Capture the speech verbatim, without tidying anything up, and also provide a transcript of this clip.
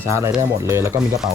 ชาร์จอะไรได้หมดเลย แล้วก็มีกระเป๋า